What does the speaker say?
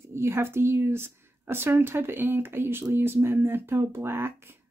You have to use a certain type of ink. I usually use Memento Black.